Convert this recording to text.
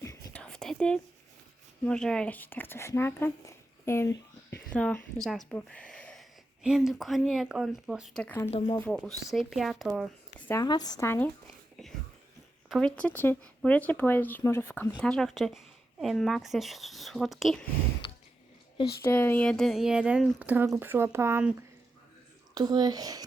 To wtedy może jeszcze tak coś nagram. To zaraz, bo wiem dokładnie, jak on po prostu tak randomowo usypia, to zaraz stanie. Powiedzcie, czy możecie powiedzieć może w komentarzach, czy Max jest słodki? Jeszcze jeden, którego przyłapałam, który